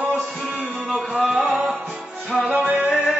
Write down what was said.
するのか定め。